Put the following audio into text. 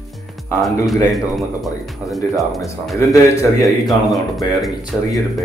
Angle grinder എന്നൊക്കെ പറയും, അതിന്റെ ഒരു ആർമേച്ചറാണ്. ഇതിന്റെ ചെറിയ ഈ കാണുന്നതുകൊണ്ട് ബെയറിങ്, ചെറിയൊരു